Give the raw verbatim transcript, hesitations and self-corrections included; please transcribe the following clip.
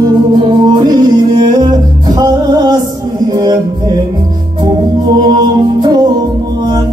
우리의 가슴엔 꿈도.